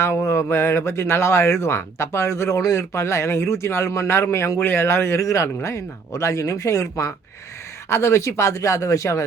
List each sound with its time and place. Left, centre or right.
0.0 s speech: left
4.6 s speech: left
5.2 s speech: left